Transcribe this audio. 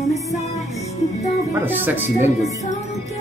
What a sexy language.